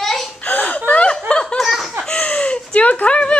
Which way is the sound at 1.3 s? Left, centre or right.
Centre.